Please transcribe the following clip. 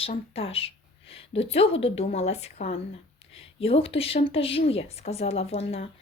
Шантаж. До цього додумалась Ханна. Його хтось шантажує, сказала вона.